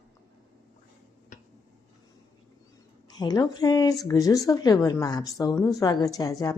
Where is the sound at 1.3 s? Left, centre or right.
Left.